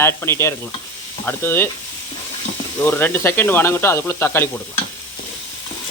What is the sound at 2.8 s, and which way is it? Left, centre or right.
Speech, centre.